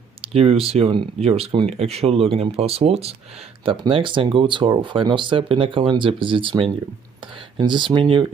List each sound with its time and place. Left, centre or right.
0.2 s speech: right